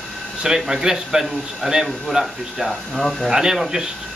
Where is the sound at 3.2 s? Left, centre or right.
Centre.